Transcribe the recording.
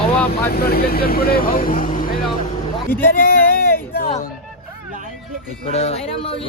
हवा 5 चल पुढे भाऊ. दोन इकडं.